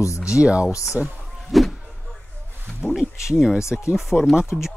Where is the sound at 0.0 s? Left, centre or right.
Left.